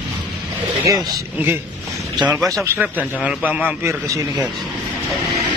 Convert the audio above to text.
Guys, nggih. Jangan lupa subscribe dan jangan lupa mampir ke sini, guys.